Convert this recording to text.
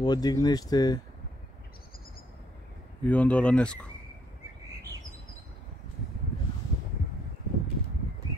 Odihnește Ion Dolănescu.